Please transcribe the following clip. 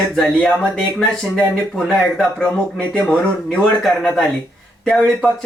झाली. यामध्ये एकनाथ शिंदे यांनी पुन्हा एकदा प्रमुख नेते म्हणून निवड करण्यात आली. त्यावेळी पक्ष.